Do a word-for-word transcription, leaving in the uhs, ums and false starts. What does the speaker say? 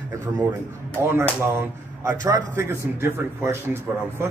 and promoting all night long. I tried to think of some different questions, but I'm fucking.